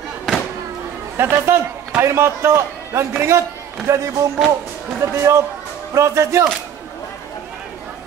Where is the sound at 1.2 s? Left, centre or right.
Right.